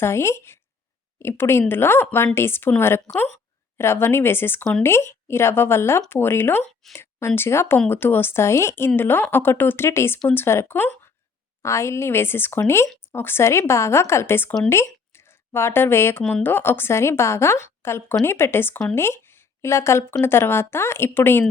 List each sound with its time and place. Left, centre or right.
0.0 s a woman's voice: left